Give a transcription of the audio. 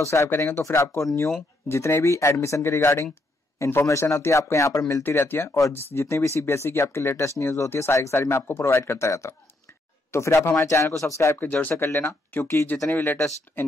Subscribe करेंगे तो फिर आपको न्यू जितने भी एडमिशन के रिगार्डिंग इन्फॉर्मेशन होती है आपको यहाँ पर मिलती रहती है और जितनी भी सीबीएसई की आपकी लेटेस्ट न्यूज़ होती है सारी की सारी मैं आपको प्रोवाइड करता रहता हूँ। तो फिर आप हमारे चैनल को सब्सक्राइब जरूर से कर लेना, क्योंकि जितनी भी लेटेस्ट।